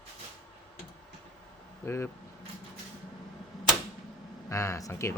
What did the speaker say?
ปึ๊บ สังเกต